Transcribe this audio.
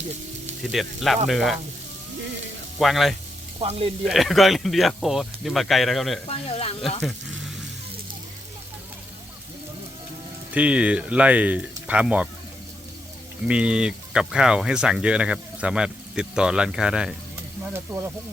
ที่เด็ดลาบเนื้อ กวางอะไร กวางเรนเดียร์ กวางเรนเดียร์โอ้นี่มาไกลนะครับเนี่ย กวางเหลียวหลังเหรอ ที่ไร่ผาหมอก มีกับข้าวให้สั่งเยอะนะครับ สามารถติดต่อร้านค้าได้ มาแต่ตัวละ6